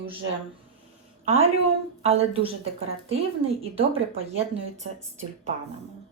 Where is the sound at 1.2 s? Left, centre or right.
Centre.